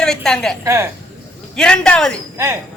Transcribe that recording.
வைத்தாங்க. இரண்டாவது.